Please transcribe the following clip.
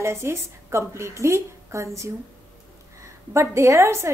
Is completely consumed. But there are